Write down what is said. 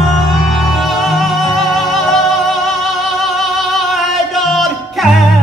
I don't care.